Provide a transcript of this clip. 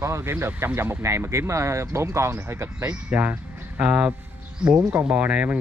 Có kiếm được trong vòng một ngày mà kiếm 4 con thì hơi cực tí. Dạ. 4 con bò này.